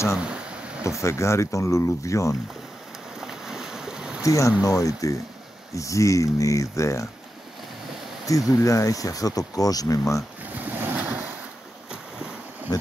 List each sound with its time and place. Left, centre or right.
0.2 s a sound: centre
0.8 s speech: left
3.2 s boat: centre
4.2 s speech: left
8.3 s speech: left
10.6 s waves: right
11.9 s boat: centre